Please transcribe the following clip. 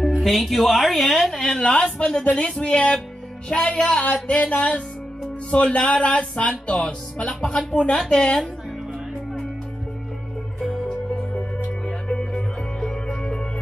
Thank you, Arian. And last but not the least, we have Shaya Atenas Solara Santos. Palakpakan po natin.